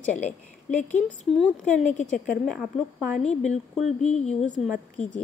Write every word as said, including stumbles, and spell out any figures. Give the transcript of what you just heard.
चले। लेकिन स्मूथ करने के चक्कर में आप लोग पानी बिल्कुल भी यूज़ मत कीजिए।